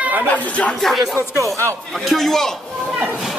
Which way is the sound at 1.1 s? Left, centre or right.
Right.